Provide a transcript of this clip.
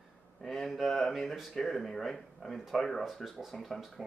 And I mean, they're scared of me, right? I mean, the tiger Oscars will sometimes come